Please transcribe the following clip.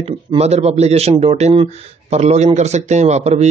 motherpublication.in पर login कर सकते हैं, वहाँ पर भी।